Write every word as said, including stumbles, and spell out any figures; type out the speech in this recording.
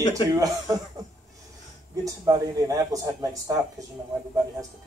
Get to uh, get to about Indianapolis, had to make a stop because you know everybody has to.